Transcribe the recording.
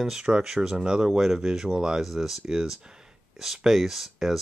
Structures, another way to visualize this is space as